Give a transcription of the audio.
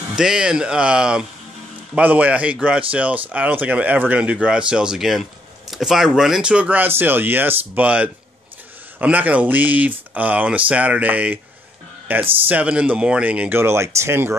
Then, by the way, I hate garage sales. I don't think I'm ever going to do garage sales again. If I run into a garage sale, yes, but I'm not going to leave on a Saturday at 7 in the morning and go to like 10